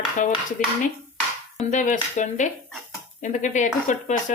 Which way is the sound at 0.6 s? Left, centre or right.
Left.